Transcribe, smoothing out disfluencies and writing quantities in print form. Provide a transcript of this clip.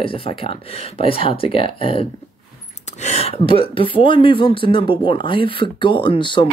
If I can, but it's hard to get. But before I move on to number one, I have forgotten someone.